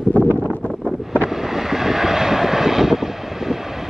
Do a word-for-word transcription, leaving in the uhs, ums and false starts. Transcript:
(no speech)